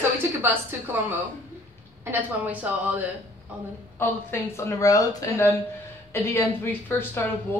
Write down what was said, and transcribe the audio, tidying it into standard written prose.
So we took a bus to Colombo, and that's when we saw all the things on the road, and then at the end we first started walking.